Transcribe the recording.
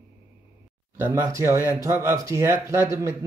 Dann macht ihr euren Topf auf die Herdplatte mit